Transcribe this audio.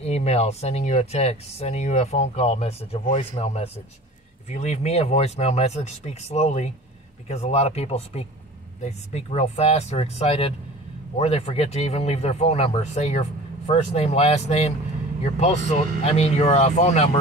Email, sending you a text, sending you a phone call message, a voicemail message. If you leave me a voicemail message, speak slowly, because a lot of people speak real fast, they're excited, or they forget to even leave their phone number. Say your first name, last name, your phone number.